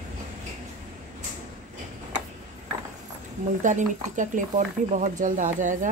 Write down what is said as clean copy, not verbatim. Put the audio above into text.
मुल्तानी मिट्टी का clay pot भी बहुत जल्द आ जाएगा।